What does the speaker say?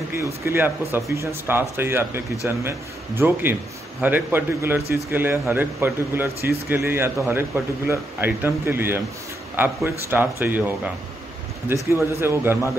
कि उसके लिए आपको सफिशिएंट स्टाफ चाहिए आपके किचन में, जो कि हर एक पर्टिकुलर चीज़ के लिए, हर एक पर्टिकुलर चीज़ के लिए या तो हर एक पर्टिकुलर आइटम के लिए आपको एक स्टाफ चाहिए होगा, जिसकी वजह से वो गर्मा।